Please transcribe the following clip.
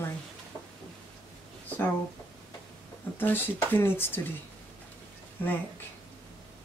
So attach it, pin it to the neck.